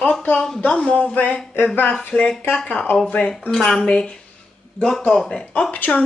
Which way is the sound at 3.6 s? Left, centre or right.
Centre.